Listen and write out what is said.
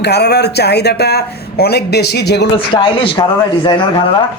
ঘাড়ার চাহিদাটা অনেক বেশি, যেগুলো স্টাইলিশ ঘাড়ারা, ডিজাইনার ঘাড়ারা।